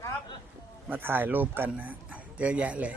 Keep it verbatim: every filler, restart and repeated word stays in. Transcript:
มาถ่ายรูปกันนะ เยอะแยะเลย